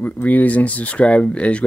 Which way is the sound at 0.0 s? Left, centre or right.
Left.